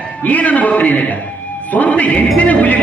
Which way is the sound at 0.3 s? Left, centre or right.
Left.